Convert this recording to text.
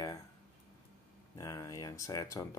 Nah, yang saya contoh.